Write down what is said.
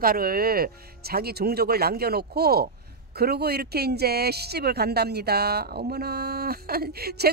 가를 자기 종족을 남겨놓고 그러고 이렇게 이제 시집을 간답니다. 어머나. 제가.